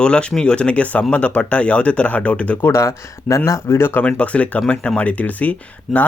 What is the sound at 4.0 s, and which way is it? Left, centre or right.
Speech, left.